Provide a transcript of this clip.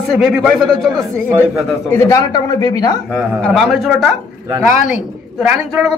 Baby কয় feather চলতেছে? এই যে ডানেরটা মনে হয় বেবি না? আর বামের জোড়াটা রানিং। তো রানিং জোড়াটা।